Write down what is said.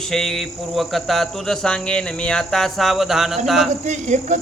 विषयी पूर्वकथा तुझ सांगेन मी आता सावधानता. आणि मग ते एकच.